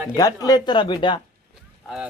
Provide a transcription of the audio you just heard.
గట్లెత్తరా బిడ్డ.